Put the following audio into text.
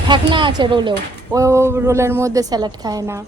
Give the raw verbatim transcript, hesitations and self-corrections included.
ফেকনা আছে রোলেও, ও রোলের মধ্যে স্যালাড খায় না।